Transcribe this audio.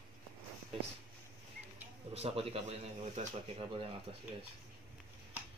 Guys, rusak berarti kabel ini, kita harus pakai kabel yang atas guys.